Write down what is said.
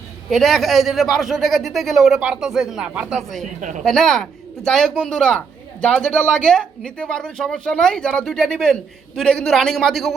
এটা 1200 টাকা দিতে গেলে ওটা পারতাছে না, পারতাছে, তাই না? তো যাই হোক বন্ধুরা, যা যেটা লাগে নিতে পারবেন, সমস্যা নাই। যারা দুইটা নেবেন, দুইটা কিন্তু রানিং মাদি।